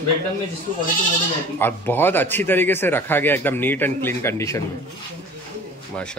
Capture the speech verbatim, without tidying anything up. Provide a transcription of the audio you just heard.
Belton में जिसको quality बोली जाती। और बहुत अच्छी तरीके से रखा गया, एकदम neat and clean condition में, माशा।